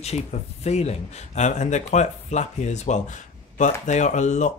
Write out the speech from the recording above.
Cheaper feeling, and they're quite flappy as well, but they are a lot